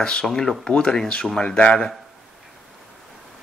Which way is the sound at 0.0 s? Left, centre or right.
Centre.